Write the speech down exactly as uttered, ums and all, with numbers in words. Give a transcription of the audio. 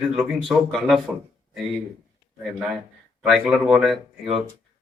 It is looking so colourful. ഈ പിന്നെ try colour പോലെ.